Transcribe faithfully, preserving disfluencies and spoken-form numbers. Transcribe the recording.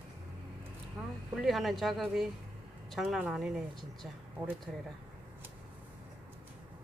아, 분리하는 작업이 장난 아니네요, 진짜. 오리털이라.